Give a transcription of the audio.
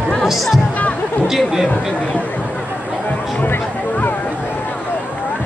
どうしてボケんでボケんで。